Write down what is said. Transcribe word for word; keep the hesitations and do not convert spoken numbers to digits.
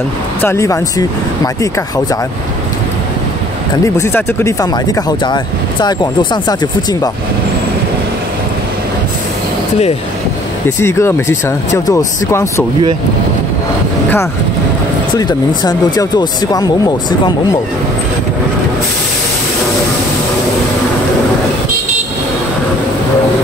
在荔湾区买地盖豪宅，肯定不是在这个地方买地盖豪宅，在广州上沙九附近吧。这里也是一个美食城，叫做时光守约。看这里的名称都叫做时光某某、时光某某。